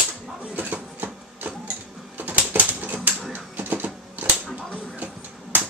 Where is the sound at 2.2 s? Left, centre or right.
Right.